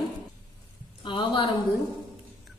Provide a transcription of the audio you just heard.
ஆவாரம்பூ.